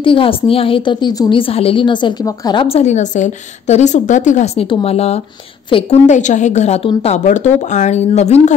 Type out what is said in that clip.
ती घासणी आहे तर ती जुनी झालेली नसेल किंवा खराब झाली नसेल तरीसुद्धा ती घासणी तुम्हाला फेकून द्यायची आहे घरातून ताबडतोब आणि नवीन.